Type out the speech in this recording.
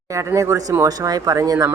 ചേട്ടനെക്കുറിച്ച് മോശമായി പറഞ്ഞ്.